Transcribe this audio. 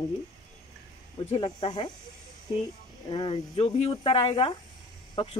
मुझे लगता है कि जो भी उत्तर आएगा पक्ष।